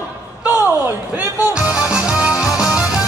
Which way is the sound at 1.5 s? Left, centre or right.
Centre.